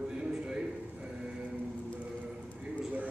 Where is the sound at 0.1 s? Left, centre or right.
Centre.